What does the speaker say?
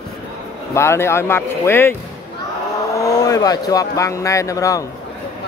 បាល់នេះឲ្យម៉ាប់ឆ្វេងអូយបាទជាប់បាំងណែនតែម្ដង។